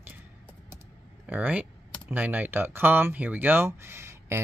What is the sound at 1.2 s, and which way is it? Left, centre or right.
Speech, centre.